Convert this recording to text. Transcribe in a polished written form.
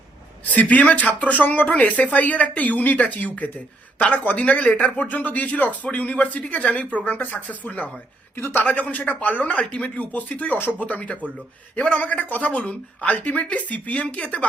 CPM এর ছাত্র সংগঠন এসএফআই এর একটা ইউনিট আছে ইউকেতে। তারা কদিন আগে লেটার পর্যন্ত দিয়েছিল অক্সফোর্ড ইউনিভার্সিটিকে যেন এই প্রোগ্রামটা সাকসেসফুল না হয়, কিন্তু তারা যখন সেটা পারলো না, আলটিমেটলি উপস্থিত হয়ে অসভ্যতামিটা করলো। এবার আমাকে একটা কথা বলুন, আলটিমেটলি সিপিএম কি এতে